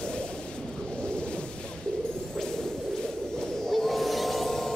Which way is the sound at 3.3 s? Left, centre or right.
Centre.